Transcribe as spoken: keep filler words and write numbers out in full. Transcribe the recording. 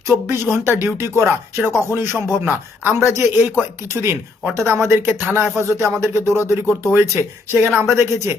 চব্বিশ ঘন্টা ডিউটি করা সেটা কখনোই সম্ভব না। আমরা যে এই কিছুদিন অর্থাৎ আমাদেরকে থানা হেফাজতে আমাদেরকে দৌড়াদৌড়ি করতে হয়েছে, সেখানে আমরা দেখেছি।